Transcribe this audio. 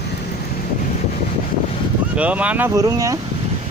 Loh, mana burungnya?